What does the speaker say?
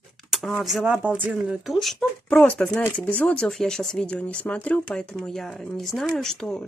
Взяла обалденную тушь. Ну, просто, знаете, без отзывов. Я сейчас видео не смотрю, поэтому я не знаю, что.